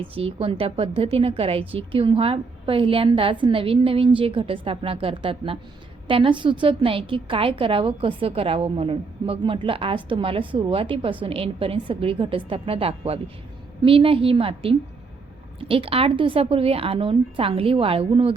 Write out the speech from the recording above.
कोणत्या पद्धतीनं करायची किंवा पहिल्यांदाच नवीन नवीन जे घटस्थापना करतात ना, त्यांना सुचत नाही की काय करावं, कसं करावं म्हणून. मग म्हटलं आज तुम्हाला सुरुवातीपासून एंडपर्यंत सगळी घटस्थापना दाखवावी. मी ना ही माती एक 8 दिवसापूर्वी आणून चांगली वाळवून.